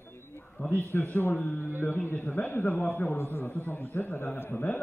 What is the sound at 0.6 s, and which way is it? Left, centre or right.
A man's voice, left.